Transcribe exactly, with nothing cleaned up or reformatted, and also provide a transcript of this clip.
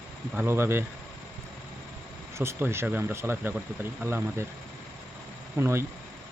ভালোভাবে সুস্থ হিসাবে আমরা চলাফেরা করতে পারি। আল্লাহ আমাদের কোনোই।